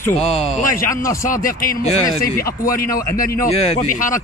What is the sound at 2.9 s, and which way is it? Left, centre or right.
Speech, centre.